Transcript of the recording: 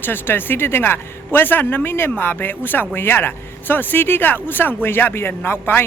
Manchester City အသင်းကပွဲစ2မိနစ်မှာပဲဦးဆောင်ခွင့်ရတာ။ဆိုတော့ City ကဦးဆောင်ခွင့်ရပြီးတဲ့နောက်ပိုင်း